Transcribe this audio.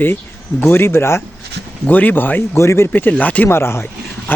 গরিবরা গরিব হয়, গরিবের পেটে লাথি মারা হয়।